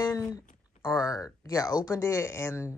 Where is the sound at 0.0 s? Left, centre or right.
Left.